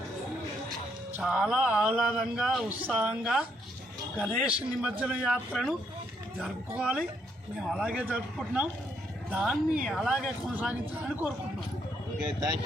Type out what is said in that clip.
చాలా ఆహ్లాదంగా, ఉత్సాహంగా గణేష్ నిమజ్జన యాత్రను జరుపుకోవాలి. మేము అలాగే జరుపుకుంటున్నాం. దాన్ని అలాగే కొనసాగించాలని కోరుకుంటున్నాం. Okay, thank.